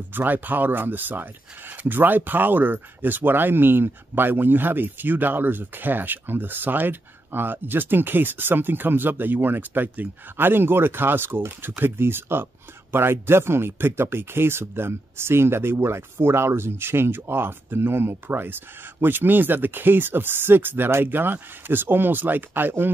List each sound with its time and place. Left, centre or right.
0.1 s speech: right